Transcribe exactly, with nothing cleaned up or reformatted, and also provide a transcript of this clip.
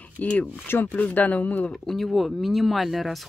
И в чем плюс данного мыла? У него минимальный расход.